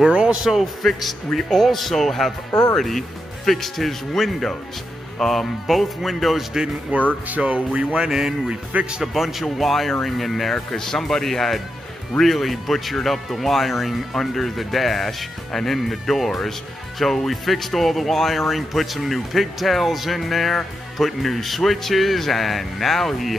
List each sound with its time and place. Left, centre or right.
0.1 s a sound: right
0.4 s speech: centre
6.9 s speech: right
8.1 s speech: centre
9.0 s speech: centre
10.5 s speech: centre